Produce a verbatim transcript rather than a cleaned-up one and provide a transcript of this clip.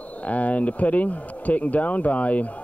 And Petty taken down by